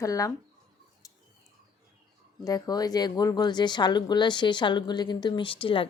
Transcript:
ফেললাম। দেখো এই যে গোল গোল যে শালুকগুলো, সেই শালুকগুলো কিন্তু মিষ্টি লাগে।